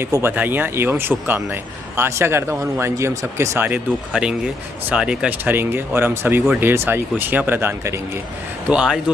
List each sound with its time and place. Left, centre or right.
0.0 s speech: right
3.6 s speech: centre
5.4 s speech: right
8.6 s speech: centre